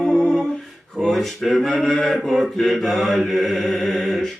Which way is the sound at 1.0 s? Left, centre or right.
Centre.